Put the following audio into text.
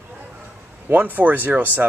1407.